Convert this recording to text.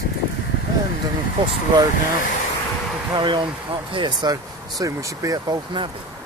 And then across the road now, we'll carry on up here, so soon we should be at Bolton Abbey.